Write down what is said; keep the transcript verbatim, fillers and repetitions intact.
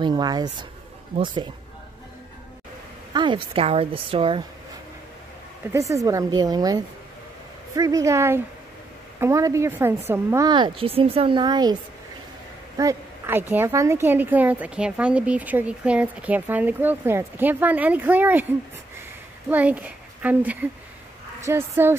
Wise, we'll see. I have scoured the store, but this is what I'm dealing with. Freebie guy, I want to be your friend so much. You seem so nice. But I can't find the candy clearance. I can't find the beef jerky clearance. I can't find the grill clearance. I can't find any clearance. Like, I'm just so